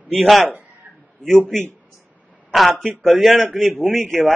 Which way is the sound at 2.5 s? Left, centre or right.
Centre.